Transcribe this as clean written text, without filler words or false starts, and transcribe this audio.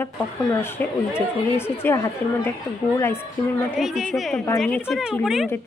কখন আসে। ওই যে চলে এসেছে, হাতের মধ্যে একটা গোল আইসক্রিমের মতন কিছু একটা বানিয়েছে চিলড্রেন।